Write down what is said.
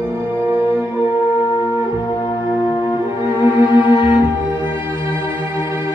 (no speech)